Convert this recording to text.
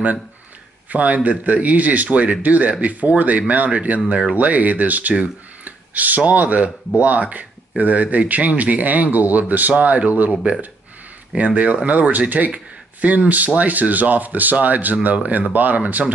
Find that the easiest way to do that before they mount it in their lathe is to saw the block. They change the angle of the side a little bit, and in other words, they take thin slices off the sides and the bottom, and sometimes